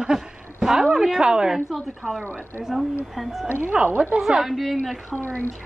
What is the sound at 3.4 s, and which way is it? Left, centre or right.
Speech, right.